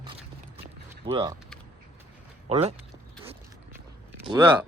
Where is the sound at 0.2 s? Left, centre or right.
Centre.